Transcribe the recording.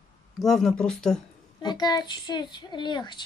Главное просто... Это чуть-чуть легче.